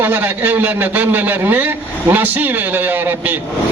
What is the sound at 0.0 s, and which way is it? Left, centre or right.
A man's voice, right.